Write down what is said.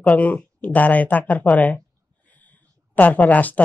দাঁড়ায় থাকার পরে তারপর আস্তে।